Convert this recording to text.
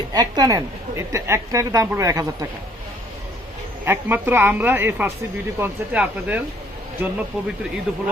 একটা নেন, এটা একটার দাম পড়বে 1000 টাকা। একমাত্র আমরা এই ফার্সি বিউটি কনসেপ্টে আপনাদের জন্য পবিত্র ঈদ উপলক্ষে।